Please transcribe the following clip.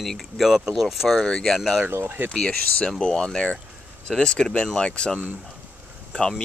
You go up a little further, you got another little hippie-ish symbol on there. So this could have been like some commune.